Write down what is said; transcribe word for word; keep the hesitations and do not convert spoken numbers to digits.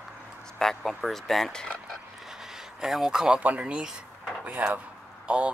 This back bumper is bent. And we'll come up underneath. We have all